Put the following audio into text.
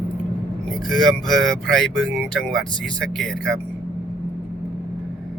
นี่คืออำเภอไพรบึงจังหวัดศรีสะเกษครับ